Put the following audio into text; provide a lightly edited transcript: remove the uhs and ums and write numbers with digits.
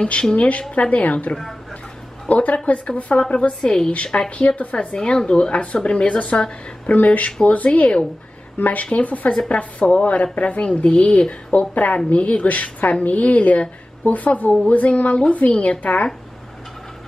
Pontinhas pra dentro. Outra coisa que eu vou falar pra vocês, aqui eu tô fazendo a sobremesa só pro meu esposo e eu. Mas quem for fazer pra fora, pra vender, ou pra amigos, família, por favor, usem uma luvinha, tá?